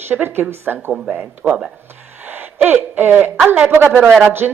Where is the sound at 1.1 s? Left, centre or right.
Right.